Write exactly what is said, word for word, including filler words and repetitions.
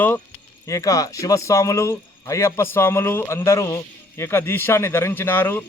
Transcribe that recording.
ఈ యొక్క శివస్వాములు, అయ్యప్ప స్వాములు అందరూ ఈ యొక్క దీక్షాన్ని ధరించినారు.